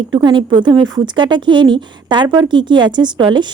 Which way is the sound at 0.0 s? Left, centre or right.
Centre.